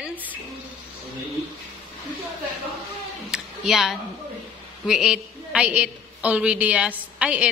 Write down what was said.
Yeah, we ate. I ate already, yes. I ate.